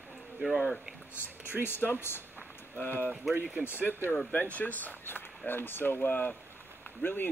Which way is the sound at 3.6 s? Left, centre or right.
Left.